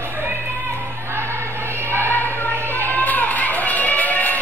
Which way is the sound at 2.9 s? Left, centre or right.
Left.